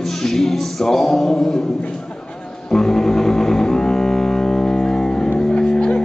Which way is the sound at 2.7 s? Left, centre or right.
Centre.